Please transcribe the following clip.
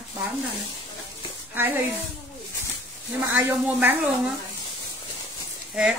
Bán thành 2 ly nè. Nhưng mà ai vô mua bán luôn á. Thiệt.